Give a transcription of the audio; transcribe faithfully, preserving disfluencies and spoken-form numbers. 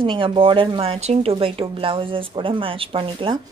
நீங்கள் border matching two by two blouses கூட match பண்ணிக்கலாம்.